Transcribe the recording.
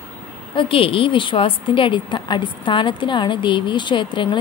Okay, ഈ വിശ്വാസത്തിന്റെ അടിസ്ഥാനത്തിലാണ് ദേവീ ക്ഷേത്രങ്ങൾ.